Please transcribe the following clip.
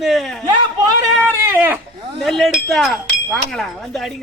ஏன் போறாரு? நெல் எடுத்தா வாங்கலாம், வந்து அடிங்க.